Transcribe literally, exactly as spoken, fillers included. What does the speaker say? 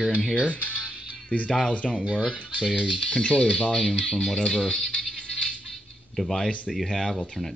Here and here. These dials don't work, so you control your volume from whatever device that you have. I'll turn it.